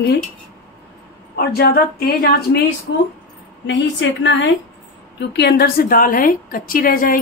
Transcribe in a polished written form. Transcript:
और ज़्यादा तेज आंच में इसको नहीं सेकना है क्योंकि अंदर से दाल है कच्ची रह जाएगी।